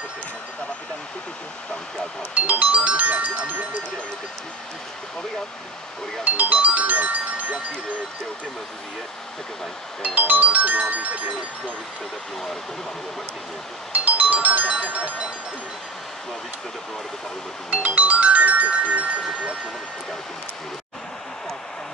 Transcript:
Estava a ficar muito difícil. Está um bocado. Há muita gente. Obrigado. Obrigado, Duarte Samuel. Já a seguir é o tema do dia, Sacavém. Se não ouviste stand-up na hora com o Salvador Martinha. Se não ouviste stand-up na hora com o Salvador Martinha, está um sketch espetacular. Não vamos explicar aqui muito.